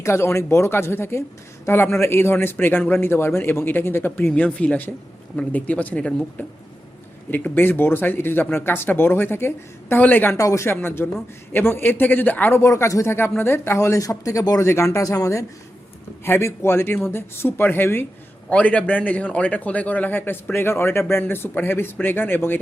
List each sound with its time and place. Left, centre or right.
0.0 s a man's voice: left
4.3 s a man's voice: left
7.3 s a man's voice: left
10.3 s a man's voice: left
10.8 s a man's voice: left
12.5 s speech: left
13.7 s a man's voice: left
14.7 s speech: left
16.2 s a man's voice: left
18.4 s a man's voice: left